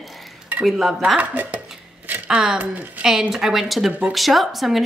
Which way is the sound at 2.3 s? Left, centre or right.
Centre.